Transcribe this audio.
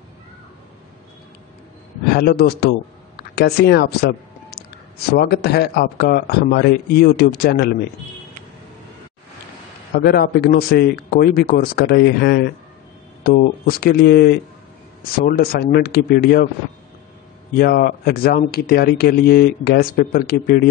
Hello दोस्तों, कैसे हैं आप सब। स्वागत है आपका हमारे यूट्यूब चैनल में। अगर आप इग्नू से कोई भी कोर्स कर रहे हैं तो उसके लिए सोल्ड असाइनमेंट की पीडीएफ या एग्ज़ाम की तैयारी के लिए गैस पेपर की पीडीएफ।